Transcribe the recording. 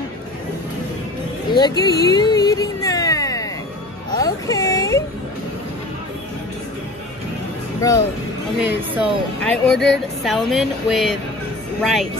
Look at you eating that. Okay. Bro, okay, so I ordered salmon with rice.